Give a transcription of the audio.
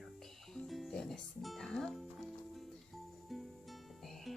이렇게 떼어냈습니다. 네.